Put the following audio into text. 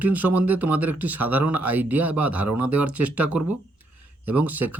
সম্বন্ধে তোমাদের একটি সাধারণ আইডিয়া বা ধারণা দেওয়ার চেষ্টা করব এবং সেখান।